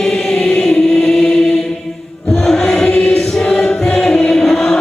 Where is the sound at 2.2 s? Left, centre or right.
Centre.